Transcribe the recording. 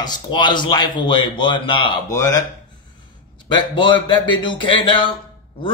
Squat his life away, boy. Nah, boy. That boy, if that big dude came down.